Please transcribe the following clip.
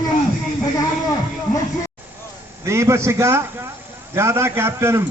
ദീപശിഖ ജാഥ ക്യാപ്റ്റനും.